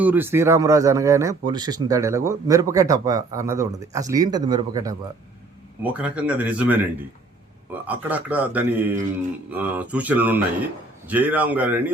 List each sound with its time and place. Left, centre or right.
0.0 s speech: centre